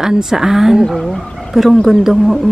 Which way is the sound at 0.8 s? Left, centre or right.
Centre.